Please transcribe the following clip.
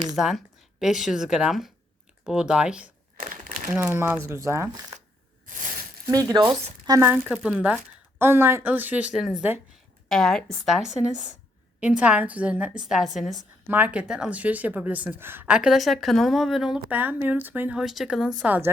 Yüzden 500 gram buğday. İnanılmaz güzel. Migros hemen kapında. Online alışverişlerinizde eğer isterseniz internet üzerinden, isterseniz marketten alışveriş yapabilirsiniz. Arkadaşlar, kanalıma abone olup beğenmeyi unutmayın. Hoşçakalın, sağlıcakla.